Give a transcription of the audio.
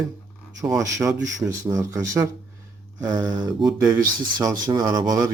Çok aşağı düşmesin arkadaşlar. Bu devirsiz çalışan arabalar.